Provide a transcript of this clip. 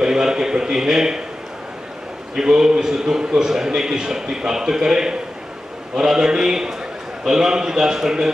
परिवार के प्रति है कि वो इस दुख को सहने की शक्ति प्राप्त करे। और आदरणीय बलराम जी दास टंडन।